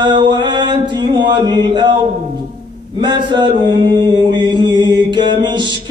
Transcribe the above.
والأرض مثل نوره كمشكاة.